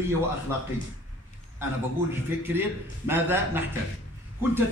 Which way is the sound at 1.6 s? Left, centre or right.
Centre.